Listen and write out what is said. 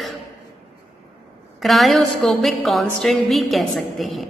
Cryoscopic constant भी कह सकते हैं।